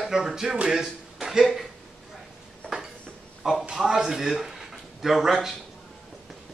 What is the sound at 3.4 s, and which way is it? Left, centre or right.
Speech, centre.